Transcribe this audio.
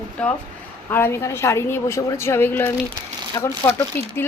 Of. আর আমি এখানে শাড়ি নিয়ে বসে পড়েছি, সব এগুলো আমি এখন ফটো পিক দিলাম।